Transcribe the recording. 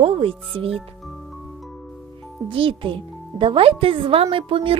Цвіт. Діти, давайте з вами поміркуємо.